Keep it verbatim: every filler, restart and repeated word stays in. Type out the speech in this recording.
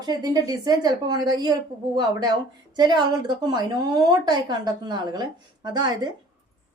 പക്ഷേ ഇതിന്റെ ഡിസൈൻ ചിലപ്പോൾ വേണമെങ്കിൽ ഈ ഒരു പൂവ് അവിടെ ആവും. ചില ആളുകൾ ഇതൊക്കെ മൈനോട്ടായി കണ്ടെത്തുന്ന ആളുകൾ, അതായത്.